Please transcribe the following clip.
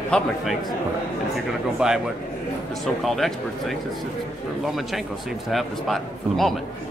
Public thinks. And if you're going to go by what the so-called experts think, Lomachenko seems to have the spot for the moment.